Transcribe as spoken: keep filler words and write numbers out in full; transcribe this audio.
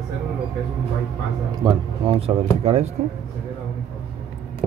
Hacer lo que es un bypass. Bueno, vamos a verificar esto. Sería la única opción.